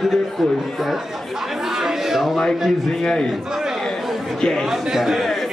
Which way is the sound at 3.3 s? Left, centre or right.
Centre.